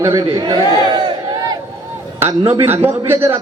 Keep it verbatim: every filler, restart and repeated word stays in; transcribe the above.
না বেটি? আর নবীর পক্ষে যারা।